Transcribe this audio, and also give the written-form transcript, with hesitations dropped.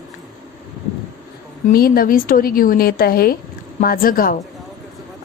मी नवीन story घेऊन येत आहे, माझं गाव.